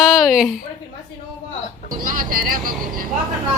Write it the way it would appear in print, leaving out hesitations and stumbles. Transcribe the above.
ย บ่ได้ขึ้นมาซิโน่บ่ คุณมาใช้ได้บ่บุญนะ บ่คันว่